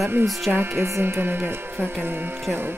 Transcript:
That means Jack isn't gonna get fucking killed.